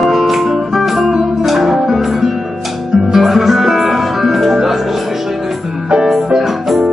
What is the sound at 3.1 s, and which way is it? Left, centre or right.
Music, centre.